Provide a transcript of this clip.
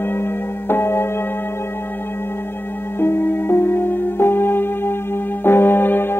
(no speech)